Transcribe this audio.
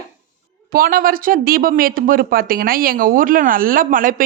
போன வருஷம் தீபம் ஏற்றும் போது பார்த்தீங்கன்னா எங்கள் ஊரில் நல்லா மழை.